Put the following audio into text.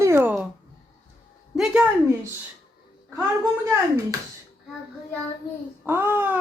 Diyor. Ne gelmiş? Kargo mu gelmiş? Kargo gelmiş. Aa.